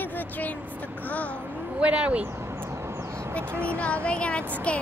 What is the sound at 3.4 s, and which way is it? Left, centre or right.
Speech, right.